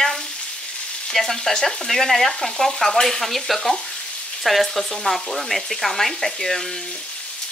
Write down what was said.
Puis la semaine prochaine, on a eu une alerte comme quoi on pourrait avoir les premiers flocons. Ça restera sûrement pas, mais tu sais quand même. Fait que.